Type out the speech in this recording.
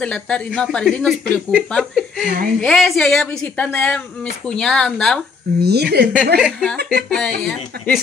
De la tarde y no apareció y nos preocupaba. Ese allá visitando, allá mis cuñadas andaban. Miren. Ajá, allá.